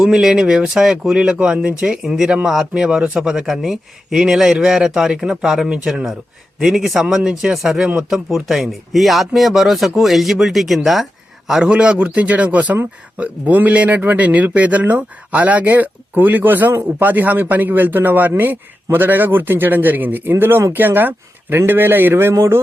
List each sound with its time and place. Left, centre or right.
0.0 s speech: centre
10.8 s a sound: centre
11.6 s a man's voice: centre; by 22.6 s right